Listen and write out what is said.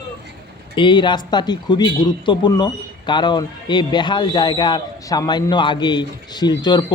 এই রাস্তাটি খুবই গুরুত্বপূর্ণ, কারণ এই বেহাল জায়গার সামান্য আগেই শিলচর।